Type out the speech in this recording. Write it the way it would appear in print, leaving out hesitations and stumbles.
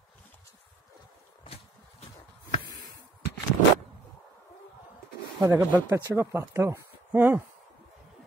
Guarda che bel pezzo che ho fatto. Eh?